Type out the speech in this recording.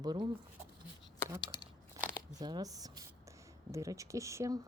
Беру так, зараз дирочки ще.